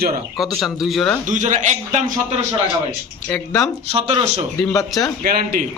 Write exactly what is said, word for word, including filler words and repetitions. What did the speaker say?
জোড়া। কত চান দুই জোড়া? দুই জোড়া একদম সতেরোশো টাকা ভাই। একদম সতেরোশো। ডিম বাচ্চা গ্যারান্টি।